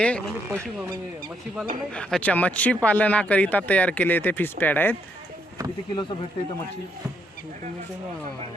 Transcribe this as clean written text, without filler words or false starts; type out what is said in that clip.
म्हणजे पशु म्हणजे मच्छी पालन नाही का? अच्छा, मच्छी पालनाकरिता तयार केले ते फिश पॅड आहेत. किती किलोचं भेटते इथं मच्छी? इथं मिळते ना.